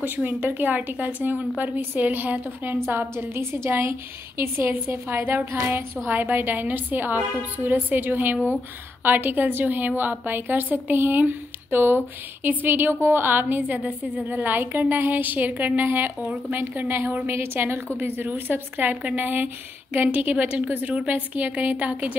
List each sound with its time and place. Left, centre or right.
0.0 s a woman's voice: right